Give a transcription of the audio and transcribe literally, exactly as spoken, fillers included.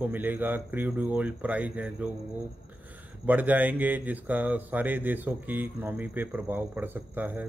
को मिलेगा। Crude oil price है जो वो बढ़ जाएंगे, जिसका सारे देशों की इकोनॉमी पे प्रभाव पड़ सकता है।